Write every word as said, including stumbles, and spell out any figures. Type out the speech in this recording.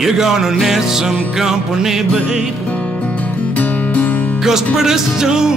You're gonna need some company, baby, 'cause pretty soon.